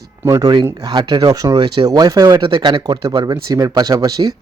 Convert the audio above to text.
Monitoring, heart রেটের option রয়েছে। ওয়াইফাইও এটাতে কানেক্ট করতে পারবেন সিমের পাশাপাশি।